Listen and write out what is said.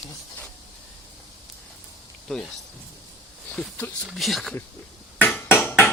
Tu jest. Tu jest odbijak.